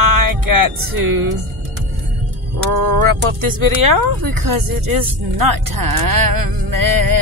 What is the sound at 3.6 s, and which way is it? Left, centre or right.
Speech, right.